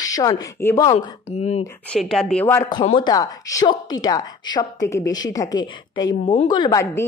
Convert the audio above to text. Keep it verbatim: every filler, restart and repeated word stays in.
এবং সেটা দেওয়ার ক্ষমতা, শক্তিটা সব থেকে বেশি থাকে। তাই মঙ্গলবার দিন।